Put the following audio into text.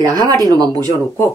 그냥 항아리로만 모셔놓고.